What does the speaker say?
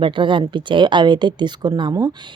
బెటర్గా అనిపించాయో అవి అయితే తీసుకున్నాము.